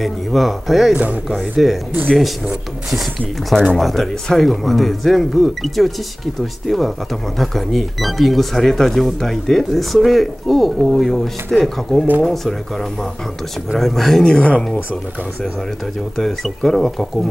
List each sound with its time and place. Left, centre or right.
0.0 s speech: centre
0.9 s speech: right
1.4 s speech: centre
2.9 s speech: centre
14.2 s speech: left
16.2 s speech: centre